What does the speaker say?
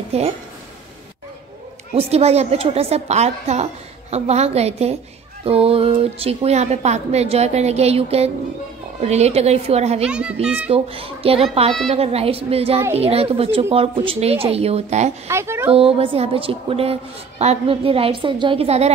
थे। उसके बाद यहाँ पे छोटा सा पार्क था, हम वहाँ गए थे। तो चीकू यहाँ पे पार्क में एंजॉय करने गया। You can relate अगर if you are having babies तो कि अगर पार्क में अगर राइड्स मिल जाती है ना तो बच्चों को और कुछ नहीं चाहिए होता है। तो बस यहाँ पे चीकू ने पार्क में अपनी राइड्स एंजॉय की। ज़्यादा।